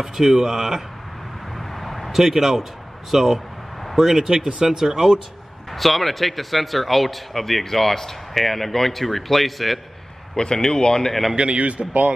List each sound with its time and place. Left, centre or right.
0.0 s speech: centre
1.6 s a sound: centre
2.1 s speech: centre
4.5 s speech: centre
5.7 s speech: centre
10.3 s speech: left
11.1 s speech: centre
11.3 s a man's voice: right